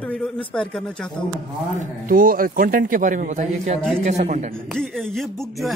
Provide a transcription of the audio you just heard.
Inspire करना चाहता हूँ। तो कंटेंट के बारे में बताइए, क्या कैसा कंटेंट है? जी, ये बुक जो है।